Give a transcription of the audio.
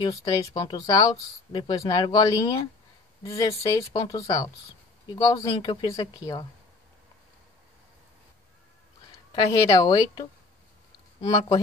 E os 3 pontos altos, depois na argolinha, 16 pontos altos, igualzinho que eu fiz aqui, ó. Carreira 8, uma corrente.